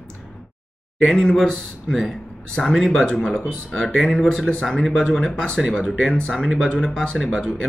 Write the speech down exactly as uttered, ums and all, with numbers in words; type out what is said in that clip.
Ten ઇનવર્સને સામેની બાજુમાં લખો. ટેન ઇનવર્સ એટલે સામેની બાજુ અને પાસેની બાજુ, ટેન સામેની બાજુ અને પાસેની બાજુ.